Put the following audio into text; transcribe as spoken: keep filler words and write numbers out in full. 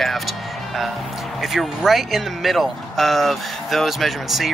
Shaft. Um, if you're right in the middle of those measurements, say